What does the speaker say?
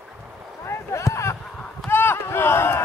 Ja!